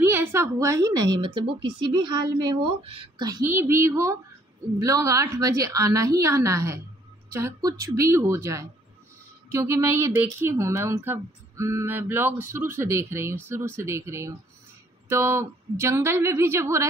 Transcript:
ऐसा हुआ ही नहीं, मतलब वो किसी भी हाल में हो, कहीं भी हो, ब्लॉग 8 बजे आना ही आना है, चाहे कुछ भी हो जाए। क्योंकि मैं ये देखी हूँ, मैं उनका ब्लॉग शुरू से देख रही हूँ, शुरू से देख रही हूँ। तो जंगल में भी जब वो